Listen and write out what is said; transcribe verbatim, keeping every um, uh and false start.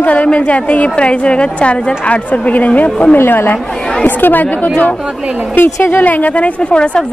Colour मिल जाते हैं। ये प्राइस रहेगा चार हज़ार आठ सौ रुपये की रेंज में आपको मिलने वाला है। इसके बाद देखो जो पीछे जो लहंगा था ना, इसमें थोड़ा सा।